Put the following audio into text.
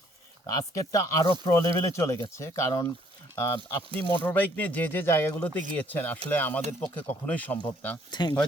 আজকেরটা আরও প্রো লেভেলে চলে গেছে, কারণ আপনি মোটরবাইক নিয়ে যে যে জায়গাগুলোতে গিয়েছেন আসলে আমাদের পক্ষে কখনোই সম্ভব না।